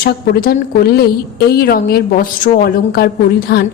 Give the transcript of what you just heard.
পরিধান করলেই এই রঙের বস্ত্র অলংকার পরিধান।